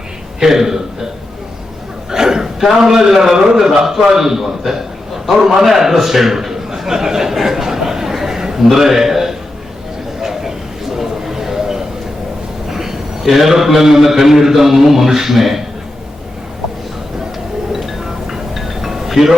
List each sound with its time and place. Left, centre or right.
0.3 s a man's voice: centre
2.0 s a sound: centre
2.7 s a man's voice: centre
7.3 s a sound: centre
12.6 s a man's voice: centre
17.7 s music: centre